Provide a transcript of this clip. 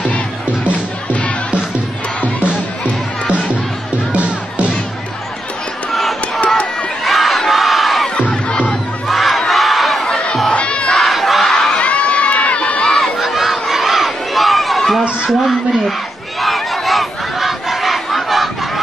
Last 1 minute.